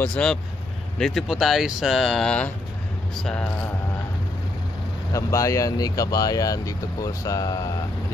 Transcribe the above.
What's up? Dito po tayo sa tambayan ni Kabayan dito po sa